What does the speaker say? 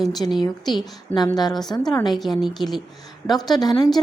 यांची नियुक्ती नामदार वसंतराव नाईक यांनी केली. डॉक्टर धनंजय.